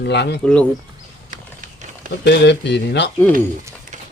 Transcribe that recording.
หลัง ลง มันเป็นเลยปีนี้เนาะ อืม